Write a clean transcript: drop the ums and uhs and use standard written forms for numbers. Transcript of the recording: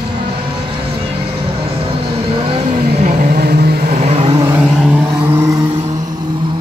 (no speech)